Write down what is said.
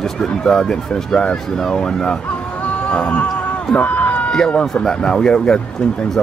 Just didn't finish drives, and you got to learn from that now. We got to clean things up.